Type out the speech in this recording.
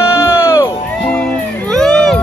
Woo!